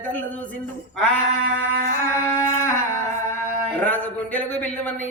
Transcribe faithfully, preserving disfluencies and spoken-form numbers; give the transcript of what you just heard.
కళ్ళు చూసిండు. రాజు గుండెలకు బిల్లుమని.